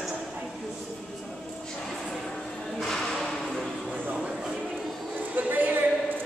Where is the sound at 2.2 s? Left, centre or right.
Centre.